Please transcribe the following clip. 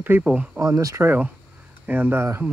People on this trail, and I'm